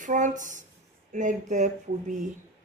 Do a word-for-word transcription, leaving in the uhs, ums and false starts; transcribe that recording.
Front neck depth will be